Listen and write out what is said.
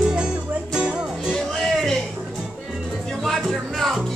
You have to wake it up. Hey, lady, if you want your milk,